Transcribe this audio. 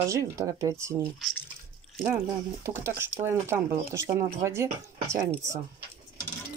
Ложи, вот так опять тяни. Да. Только так, чтобы половина там была, потому что она в воде тянется.